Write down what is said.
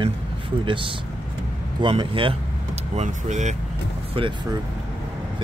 Through this grommet here, run through there, I put it through.